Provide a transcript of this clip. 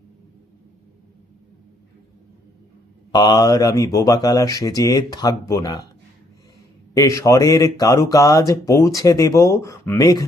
আর আমি বোবাকালা সেজে থাকব না। এ স্বরের কারুকাজ পৌঁছে দেব মেঘ।